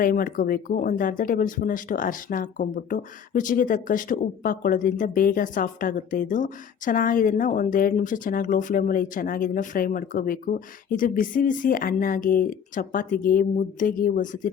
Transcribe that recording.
Fry ಮಾಡ್ಕೋಬೇಕು. ಒಂದು ಅರ್ಧ ಟೇಬಲ್ ಸ್ಪೂನಷ್ಟು ಅರಿಶಿನ ಹಾಕ್ಕೊಂಬಿಟ್ಟು ರುಚಿಗೆ ತಕ್ಕಷ್ಟು ಉಪ್ಪು ಹಾಕ್ಕೊಳ್ಳೋದ್ರಿಂದ ಬೇಗ ಸಾಫ್ಟ್ ಆಗುತ್ತೆ ಇದು. ಚೆನ್ನಾಗಿ ಇದನ್ನು 1-2 ನಿಮಿಷ ಚೆನ್ನಾಗಿ ಲೋ ಫ್ಲೇಮಲ್ಲಿ ಚೆನ್ನಾಗಿ ಇದನ್ನು ಫ್ರೈ ಮಾಡ್ಕೋಬೇಕು. ಇದು ಬಿಸಿ ಬಿಸಿ ಅನ್ನಗೆ, ಚಪಾತಿಗೆ, ಮುದ್ದೆಗೆ ಒಂದ್ಸತಿ.